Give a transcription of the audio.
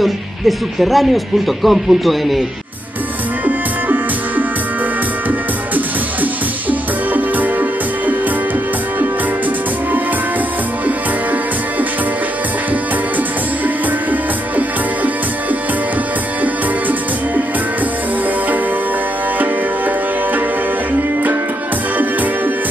De subterráneos.com.mx.